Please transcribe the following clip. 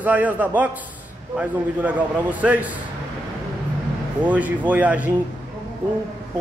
Isaías da Box, mais um vídeo legal para vocês. Hoje Voyagin 1.